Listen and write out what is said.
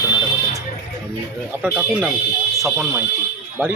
ঘটনাটা ঘটেছে। আপনার কাকুর নাম কি? স্বপন মাইতি। বাড়ি?